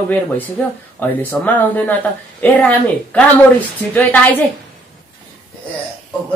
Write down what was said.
बेर भइसक्यो, अहिलेसम्म आउँदैन त। ए रामे, कहाँ मरिस, छिटो यता आइज।